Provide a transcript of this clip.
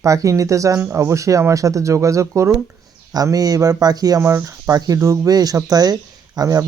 পাখি নিতে চান অবশ্যই আমার সাথে যোগাযোগ করুন। আমি এবার আমার পাখি ঢুকবে এই সপ্তাহে। আমি।